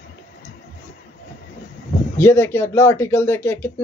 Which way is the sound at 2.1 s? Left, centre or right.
Centre.